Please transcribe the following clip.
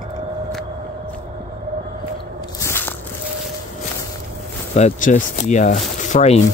But just the frame.